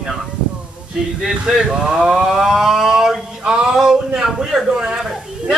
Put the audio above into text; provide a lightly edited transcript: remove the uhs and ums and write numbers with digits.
Not. She did too. Oh, now we are going to have it.